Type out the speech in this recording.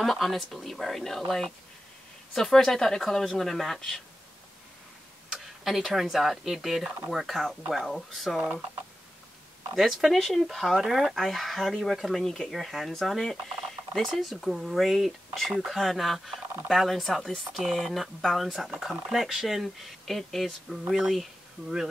I'm an honest believer, you know, like, so first I thought the color wasn't going to match, and it turns out it did work out well. So this finishing powder, I highly recommend you get your hands on it. This is great to kind of balance out the skin, balance out the complexion. It is really, really